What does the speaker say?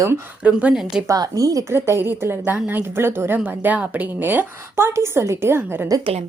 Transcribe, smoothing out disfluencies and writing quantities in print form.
ரொம்ப நன்றிப்பா, நீ இருக்கிற தைரியத்துல தான் நான் இவ்வளோ தூரம் வந்தேன் அப்படின்னு பாட்டி சொல்லிட்டு அங்கிருந்து கிளம்பி.